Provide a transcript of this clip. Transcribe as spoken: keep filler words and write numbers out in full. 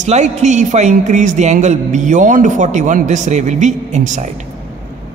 Slightly if I increase the angle beyond forty-one, this ray will be inside.